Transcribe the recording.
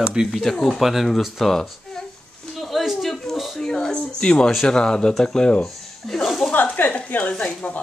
Bibi takovou panenu dostala. No a ještě pusu. Ty máš ráda, takhle jo. Jo, pohádka je taky ale zajímavá.